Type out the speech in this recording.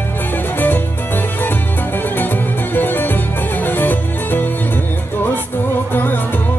Εκτός το καλό.